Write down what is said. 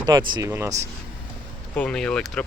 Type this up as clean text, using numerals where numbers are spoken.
Комплектації у нас повний.